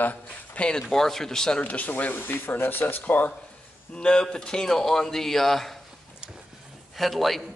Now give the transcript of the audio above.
Painted bar through the center just the way it would be for an SS car. No patina on the headlight.